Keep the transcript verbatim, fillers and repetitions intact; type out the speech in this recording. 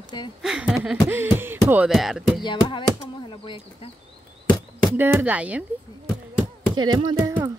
Joder. Ya vas a ver cómo se lo voy a quitar. ¿De verdad, Yendi? Queremos de eso.